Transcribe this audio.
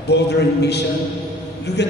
Bolder in mission, look at